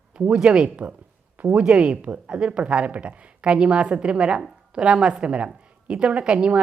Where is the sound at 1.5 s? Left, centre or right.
Right.